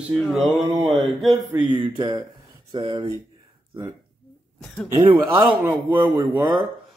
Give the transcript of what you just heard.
She's rolling away. Good for you, Savvy. So, anyway, I don't know where we were.